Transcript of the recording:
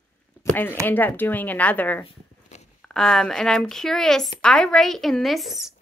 and end up doing another. And I'm curious, I write in this.